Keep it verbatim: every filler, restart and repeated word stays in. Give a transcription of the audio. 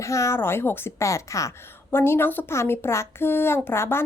ห้าร้อยหกสิบแปด ค่ะ วันนี้น้องสุภามีพระเครื่องพระบ้าน